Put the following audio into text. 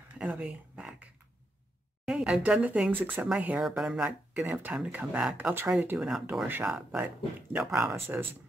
And I'll be back. Okay, I've done the things except my hair, but I'm not gonna have time to come back. I'll try to do an outdoor shot, but no promises.